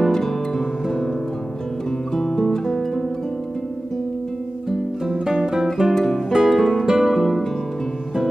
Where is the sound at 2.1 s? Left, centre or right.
Centre.